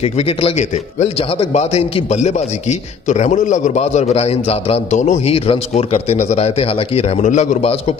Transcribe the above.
एक विकेट लगे थे। वेल, जहां तक बात है इनकी बल्लेबाजी की, तो रहमानुल्लाह गुरबाज और इब्राहिम जादरान दोनों ही रन स्कोर करते नजर आए थे। हालांकि रहमानुल्लाह गुरबाज को